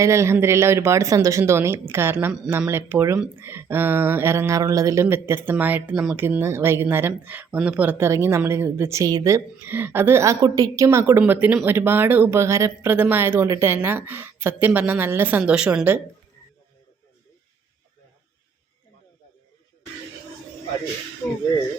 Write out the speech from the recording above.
അൽഹംദുലില്ലാ ഒരുപാട് സന്തോഷം തോന്നി. കാരണം നമ്മളെപ്പോഴും ഇറങ്ങാറുള്ളതിലും വ്യത്യസ്തമായിട്ട് നമുക്കിന്ന് വൈകുന്നേരം ഒന്ന് പുറത്തിറങ്ങി നമ്മൾ ഇത് ചെയ്ത് അത് ആ കുട്ടിക്കും ആ കുടുംബത്തിനും ഒരുപാട് ഉപകാരപ്രദമായത് കൊണ്ടിട്ട് തന്നെ സത്യം പറഞ്ഞാൽ നല്ല സന്തോഷമുണ്ട്. ഇത്.